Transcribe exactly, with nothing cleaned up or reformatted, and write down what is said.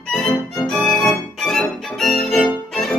(no speech)